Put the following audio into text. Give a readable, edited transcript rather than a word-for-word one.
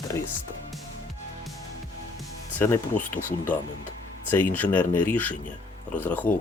300. Це не просто фундамент, це інженерне рішення, розраховане.